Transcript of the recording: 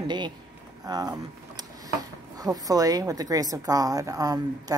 Hopefully, with the grace of God, that.